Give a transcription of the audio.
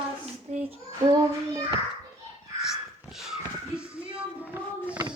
Boom.